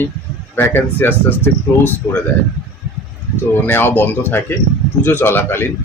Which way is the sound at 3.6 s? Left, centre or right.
Left.